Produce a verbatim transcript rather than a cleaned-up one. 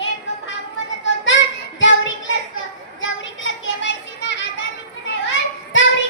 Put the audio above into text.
एक भाऊ म्हणत होता, जवरीकला जवरीकला केवायसी ना आधार लिंक नाही होत. तवरीकला.